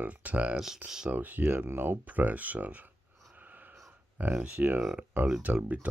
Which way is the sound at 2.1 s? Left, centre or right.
Right.